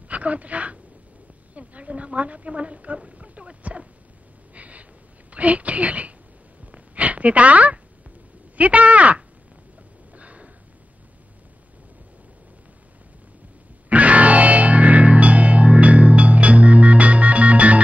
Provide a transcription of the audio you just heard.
భగవంతుడా, ఇన్నాళ్ళు నా మానాభిమానాలు కాపాడుకుంటూ వచ్చాను, ఇప్పుడేం చేయాలి? సీతా, సీతా!